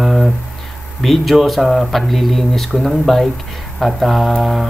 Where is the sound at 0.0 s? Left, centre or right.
Centre.